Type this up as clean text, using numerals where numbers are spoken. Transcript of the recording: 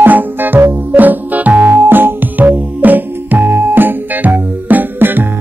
(no speech)